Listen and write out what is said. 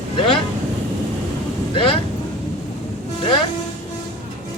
De. De. De.